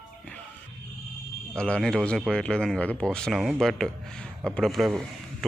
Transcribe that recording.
అలానే రోజు పోయట్లేదని కాదు, పోస్తున్నాము. బట్ అప్పుడప్పుడు.